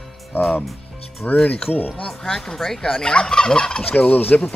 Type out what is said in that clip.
It's pretty cool. Won't crack and break on you. Nope, it's got a little zipper.